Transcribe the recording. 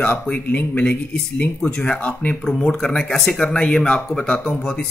आपको एक लिंक मिलेगी, इस लिंक को जो है आपने प्रमोट करना है। कैसे करना है ये मैं आपको बताता हूँ, बहुत ही।